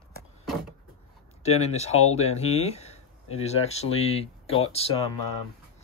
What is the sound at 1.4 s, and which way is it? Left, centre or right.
Speech, centre.